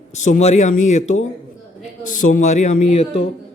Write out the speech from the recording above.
सोमवारी आम्ही येतो, सोमवारी आम्ही येतो.